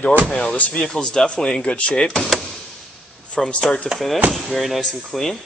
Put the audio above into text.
Door panel. This vehicle is definitely in good shape from start to finish. Very nice and clean.